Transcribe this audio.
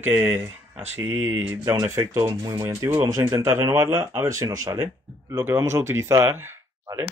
Que así da un efecto muy muy antiguo. Vamos a intentar renovarla a ver si nos sale. Lo que vamos a utilizar, ¿vale?